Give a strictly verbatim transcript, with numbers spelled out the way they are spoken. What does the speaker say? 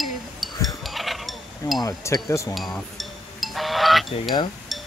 You don't want to tick this one off. Okay, you got him?